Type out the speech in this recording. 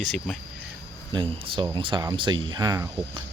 20ไหม หนึ่งสองสามสี่ห้าหก